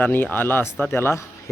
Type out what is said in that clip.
आणि आला असता त्याला.